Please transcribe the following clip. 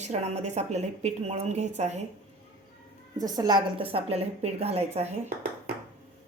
मिश्रणामध्येच आपल्याला हे पीठ मळून घ्यायचं आहे. जसं लागेल तसं आपल्याला हे पीठ घालायचं आहे.